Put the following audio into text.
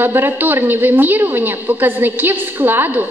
Лабораторні вимірювання показників складу.